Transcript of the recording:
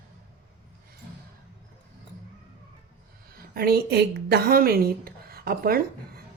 आणि एक 10 मिनिट आपण.